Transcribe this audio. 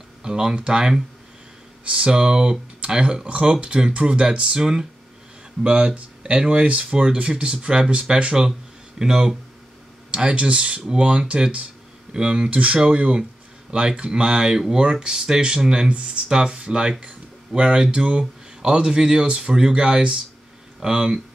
a long time. So I hope to improve that soon. But anyways, for the 50 subscriber special, you know, I just wanted to show you like my workstation and stuff, like where I do all the videos for you guys.